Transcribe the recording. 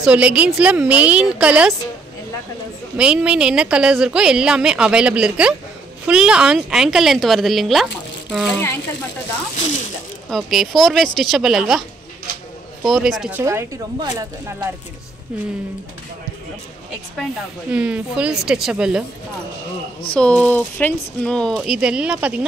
So லெகின்ஸில் main colours, எல்லா கலர்ஸும். Main என்ன கலர்ஸ் இருக்கோ எல்லாமே அவைலபிள் இருக்குது. ஃபுல்லாக ஆங்கிள் லென்த் வருது இல்லைங்களா? ஆங்கிள் மட்டும் தான், ஃபுல் இல்லை. Okay, 4 way stitchable ಅಲ್ವಾ? 4 way stitchable. Quality ரொம்ப அழகு, நல்லா இருக்கு இது. எக்ஸ்பேண்ட் ஆகும். Full stitchable. So friends, no, இதெல்லாம் பார்த்தீங்கன்னா.